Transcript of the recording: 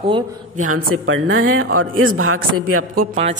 को ध्यान से पढ़ना है और इस भाग से भी आपको 5